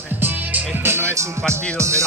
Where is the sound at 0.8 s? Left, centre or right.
Right.